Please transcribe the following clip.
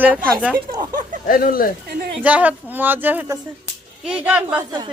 খাজা। যাই হোক, মজা হইতাছে। কি গান বাজতেছে?